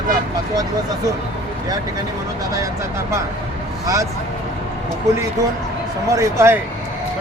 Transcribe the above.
पाचवा दिवस असून या ठिकाणी मनोजदादा यांचा ताफा आज खोपोली इथून समोर येतो आहे.